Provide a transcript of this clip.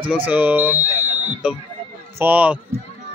So the fall.